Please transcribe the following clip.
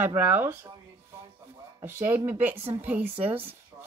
Eyebrows. I've shaved my bits and pieces.